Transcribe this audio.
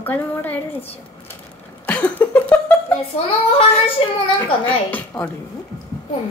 お金もらえるでしょ。ね、そのお話もなんかない？あるよ。本。